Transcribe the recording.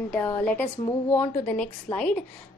And let us move on to the next slide.